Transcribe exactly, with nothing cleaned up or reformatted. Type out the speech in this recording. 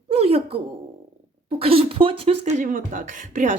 Ну, як покажу потім, скажімо так. Пряжа.